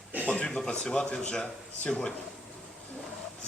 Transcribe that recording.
Потрібно працювати вже сьогодні.